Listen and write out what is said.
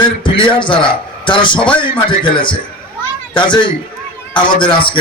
Player যারা, তারা সবাই এই মাঠে খেলেছে। কাজেই আমাদের আজকে।